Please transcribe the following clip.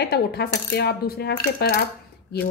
तब उठा सकते हो आप दूसरे हाथ से, पर आप ये।